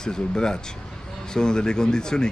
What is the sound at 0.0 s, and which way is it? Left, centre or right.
Speech, centre.